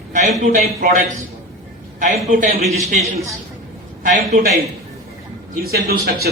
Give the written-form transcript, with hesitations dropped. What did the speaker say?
Time to time products, time to time registrations, time to time incentive structure.